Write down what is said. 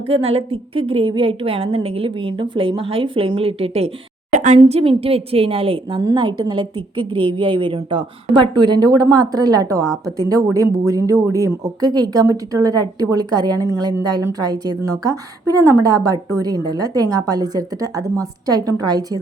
നമുക്ക് നല്ല തിക്ക് ഗ്രേവി ആയിട്ട് വേണമെന്നുണ്ടെങ്കിൽ വീണ്ടും ഫ്ലെയിം ഹൈ ഫ്ലെയിമിൽ ഇട്ടിട്ടേ 5 മിനിറ്റ് വെച്ച് കഴിഞ്ഞാലേ നന്നായിട്ട് നല്ല തിക്ക് ഗ്രേവി ആയി വരും കേട്ടോ. ബട്ടൂരന്റെ കൂടെ മാത്രമല്ല കേട്ടോ, ആപ്പത്തിന്റെ കൂടെയും ഭൂരിന്റെ കൂടെയും ഒക്കെ കഴിക്കാൻ പറ്റിയിട്ടുള്ളൊരു അടിപൊളി കറിയാണ്. നിങ്ങൾ എന്തായാലും ട്രൈ ചെയ്ത് നോക്കാം. പിന്നെ നമ്മുടെ ആ ബട്ടൂരി ഉണ്ടല്ലോ, തേങ്ങാപ്പാൽ ചേർത്തിട്ട് അത് മസ്റ്റായിട്ടും ട്രൈ ചെയ്ത്.